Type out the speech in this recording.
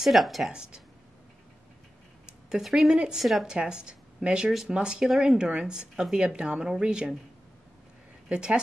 Sit-up test. The 3-minute sit-up test measures muscular endurance of the abdominal region. The test